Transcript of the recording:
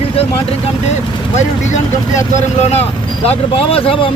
Monitoring committee మరియు division committee ఆధ్వర్యంలోన doctor Babasaheb.